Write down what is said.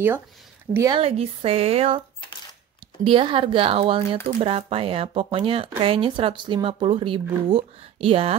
Dia lagi sale. Dia harga awalnya tuh berapa ya? Pokoknya kayaknya 150.000 ya.